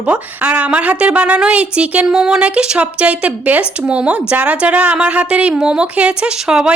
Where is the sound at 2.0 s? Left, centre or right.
Centre.